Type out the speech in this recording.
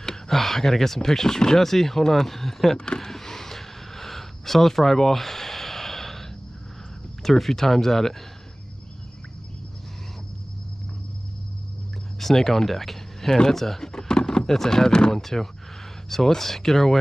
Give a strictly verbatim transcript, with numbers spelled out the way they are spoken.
Oh, I gotta get some pictures for Jesse. Hold on. Saw the fry ball. Threw a few times at it. Snake on deck. And it's a, it's a heavy one too. So let's get our way.